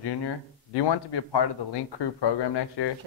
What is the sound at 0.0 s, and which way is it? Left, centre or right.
Speech, left.